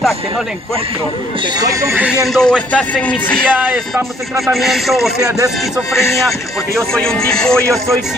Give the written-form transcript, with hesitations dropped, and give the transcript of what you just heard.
Que no le encuentro. Te estoy confundiendo o estás en mi silla, estamos en tratamiento, o sea, de esquizofrenia, porque yo soy un tipo y yo soy.